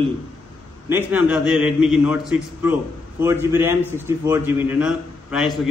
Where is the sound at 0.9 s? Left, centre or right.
Centre.